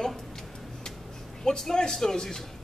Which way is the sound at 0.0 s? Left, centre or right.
Centre.